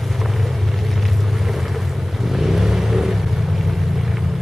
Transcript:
(no speech)